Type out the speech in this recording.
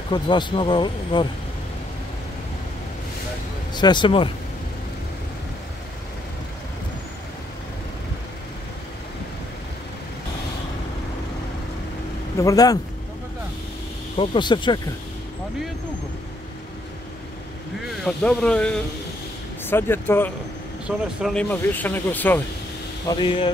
Kod vas Nova Gora. Sve se mora. Dobar dan. Dobar dan. Koliko se čeka? Pa nije dugo. Nije. Pa dobro, sad je to, s one strane ima više nego s ove. Ali je